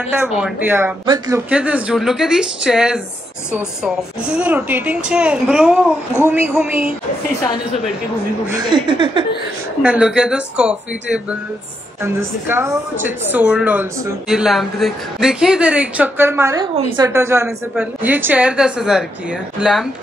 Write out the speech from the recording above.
I want, yeah. But look at this, dude. Look at these chairs. So soft. This is a rotating chair. Bro, ghumi ghumi. Ishan इसमें बैठ के घूमी घूमी। And look at those coffee tables. And this couch, it's sold also. ये lamp देख, देखिए इधर एक चक्कर मारे होम सेंटर जाने से पहले। ये चेयर 10,000 की है। लैंप।